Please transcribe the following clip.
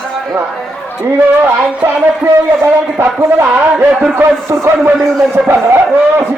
ఇగో అంటే అనొచ్చు, ఇక దానికి తక్కువ ఉన్నదా? ఏ తుర్కోని తుర్కోని మండి ఉందని చెప్పాలా? ఓ.